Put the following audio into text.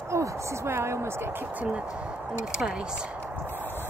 Oh, this is where I almost get kicked in the face.